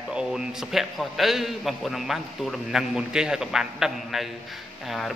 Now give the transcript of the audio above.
ប្អូនសុភ័ក្រផុសទៅបងប្អូននឹងបានទទួលដំណឹងមុនគេហើយក៏បានដឹងនៅ។